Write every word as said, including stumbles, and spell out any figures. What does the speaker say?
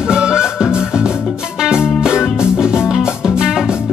(no speech)